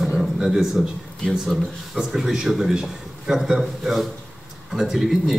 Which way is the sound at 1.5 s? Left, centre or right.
Centre.